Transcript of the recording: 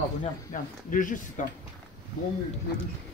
Ням, ням. Лежи си там.